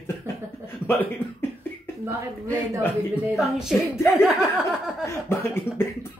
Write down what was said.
Bakit? Bakit blade daw bibilin? Pang shave na. Bakit?